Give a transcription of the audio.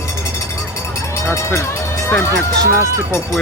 Kacper Stępniak 13 popływ.